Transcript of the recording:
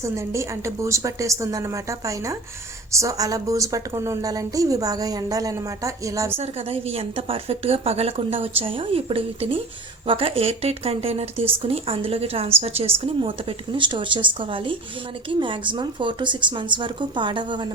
అంటే బూజు పట్టేస్తుంది అనమాట పైన. సో అలా బూజు పట్టకుండా ఉండాలంటే ఇవి బాగా ఎండాలన్నమాట. ఇలా చూసారు కదా, ఇవి ఎంత పర్ఫెక్ట్గా పగలకుండా వచ్చాయో. ఇప్పుడు వీటిని ఒక air tight container తీసుకుని అందులోకి ట్రాన్స్ఫర్ చేసుకుని మూత పెట్టుకుని స్టోర్ చేసుకోవాలి. ఇవి మనకి maximum 4 to 6 months వరకు పాడవన్నమాట.